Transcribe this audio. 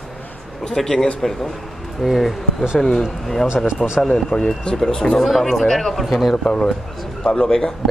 ¿Usted quién es, perdón? Yo soy el, digamos, el responsable del proyecto. Sí, pero su nombre. Ingeniero Pablo Vera. Ingeniero Pablo Vera. ¿Pablo Vega?